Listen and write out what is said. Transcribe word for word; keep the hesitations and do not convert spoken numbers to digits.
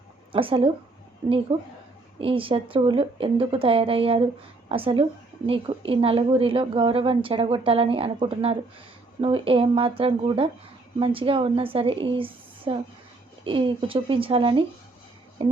అసలు నీకు ఈ శత్రువులు ఎందుకు తయారయ్యారు? అసలు నీకు ఈ నలుగురిలో గౌరవాన్ని చెడగొట్టాలని అనుకుంటున్నారు. నువ్వు ఏమాత్రం కూడా మంచిగా ఉన్నా సరే ఈ స ఈ చూపించాలని.